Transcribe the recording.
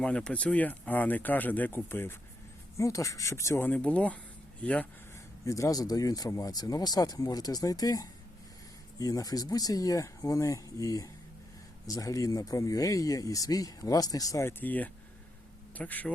Нормально працює, а не каже, де купив. Ну, то щоб цього не було, я відразу даю інформацію. Новосад можете знайти. І на Фейсбуці є вони, і взагалі на Prom.ua є, і свій власний сайт є. Так що.